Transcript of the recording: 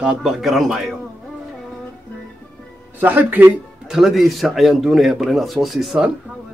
Qaadba garan maayo. Saaxiibkay taladiisa ayaan doonayaa bal inaad soo siisaan.